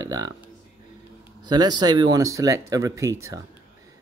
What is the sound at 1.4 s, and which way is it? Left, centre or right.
Speech, centre.